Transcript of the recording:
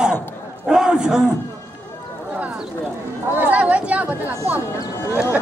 完成。会使回家，无转来挂名。